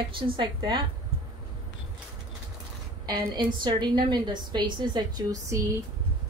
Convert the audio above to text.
Sections like that, and inserting them in the spaces that you see.